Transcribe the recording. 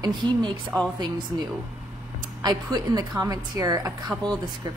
And he makes all things new. I put in the comments here a couple of the scriptures.